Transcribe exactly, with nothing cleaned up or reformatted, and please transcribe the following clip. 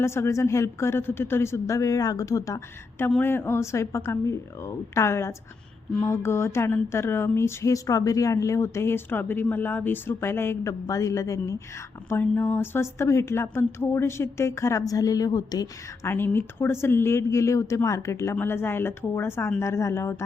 सगळेजण हेल्प करत होते तरीसुद्धा वेळ लागत होता, त्यामुळे स्वयंपाक आम्ही टाळलाच. मग त्यानंतर मी हे स्ट्रॉबेरी आणले होते. हे स्ट्रॉबेरी मला वीस रुपयाला एक डब्बा दिला त्यांनी, पण स्वस्त भेटला, पण थोडेसे ते खराब झालेले होते. आणि मी थोडंसं लेट गेले होते मार्केटला, मला जायला थोडासा अंधार झाला होता.